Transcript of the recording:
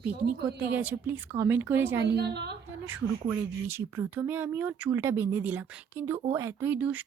Picnic করতে গেছো, please comment করে জানিও। যেন শুরু করে দিয়েছি। প্রথমে আমি ওর চুলটা বেঁধে দিলাম, কিন্তু ও এতই দুষ্ট।